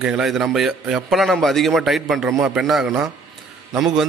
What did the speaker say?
ஓகேங்களா? இது நம்ம எப்போல்லாம் நம்ம அதிகமாக டைட் பண்ணுறோமோ அப்போ என்ன ஆகுனா நமக்கு வந்து.